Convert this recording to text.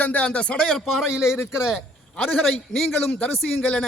அந்த சடையர் பாறையிலே இருக்கிற அருகரை நீங்களும் தரிசியுங்கள் என.